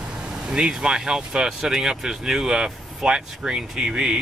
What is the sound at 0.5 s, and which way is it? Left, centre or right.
Speech, centre.